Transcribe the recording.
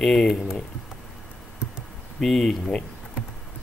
A ນີ້ B ນີ້.